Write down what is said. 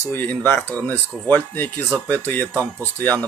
Інвертор низьковольтний, який запитує там постійно.